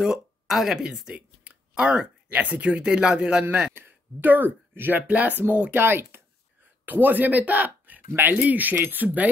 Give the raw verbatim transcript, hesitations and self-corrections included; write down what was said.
En rapidité. Un. La sécurité de l'environnement. Deux. Je place mon kite. Troisième étape, ma leash est-tu bien?